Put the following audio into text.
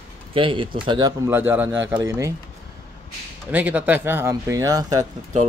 Oke, itu saja pembelajarannya kali ini. Ini kita tes ya amplinya, saya